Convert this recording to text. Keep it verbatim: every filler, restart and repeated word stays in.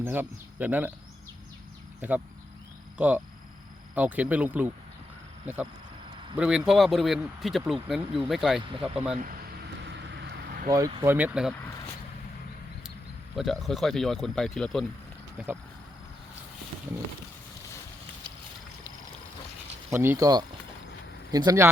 นะครับ แบบนั้นนะ นะครับ ก็ เอาเข็นไปลงปลูก นะครับ บริเวณเพราะว่าบริเวณที่จะปลูกนั้นอยู่ไม่ไกลนะครับ ประมาณ ร้อยร้อยเมตรนะครับ ก็จะค่อยๆทยอยขนไปทีละต้นนะครับ วันนี้ก็ เห็นสัญญาณ